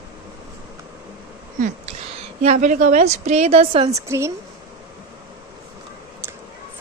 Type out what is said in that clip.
यहाँ पे लिखा हुआ है spray the sunscreen.